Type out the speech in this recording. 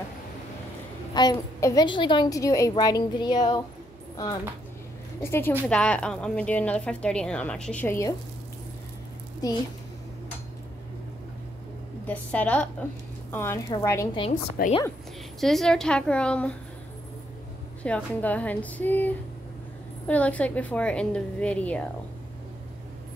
I'm eventually going to do a riding video. Stay tuned for that. I'm going to do another 5:30, and I'm actually show you the setup on her riding things. But yeah, so this is our tack room. So y'all can go ahead and see what it looks like before in the video.